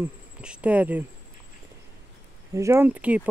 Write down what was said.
4 rządki.